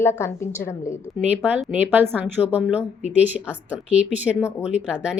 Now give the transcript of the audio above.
కనిపించడం లేదు. నేపాల్ సంక్షోభంలో విదేశీ హస్తం. కేపీ శర్మ ఓలీ ప్రధాని.